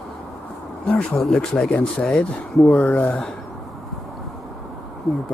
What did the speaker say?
There's what it looks like inside. More.